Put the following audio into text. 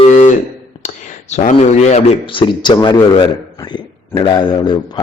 சுவாமி வழியே அப்படியே சிரிச்ச மாதிரி வருவார். அப்படியே என்னடா அது அப்படியே.